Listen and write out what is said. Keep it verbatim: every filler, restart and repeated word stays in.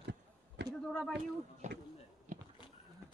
뒤로 돌아봐요.